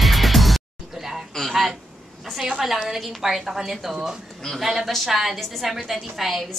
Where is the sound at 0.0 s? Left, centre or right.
Centre.